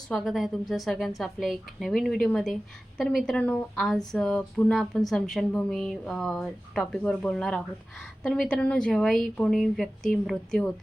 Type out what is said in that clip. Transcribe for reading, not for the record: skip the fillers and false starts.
स्वागत आहे तुमचं सगळ्यांचं आपल्या एक नवीन व्हिडिओमध्ये. तर मित्रांनो, आज पुन्हा आपण स्मशानभूमी टॉपिकवर बोलणार आहोत. तर मित्रांनो, जेव्हाही कोणी व्यक्ती मृत्यू होतो.